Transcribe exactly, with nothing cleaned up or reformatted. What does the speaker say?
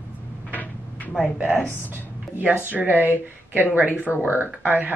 My best. Yesterday, getting ready for work, I had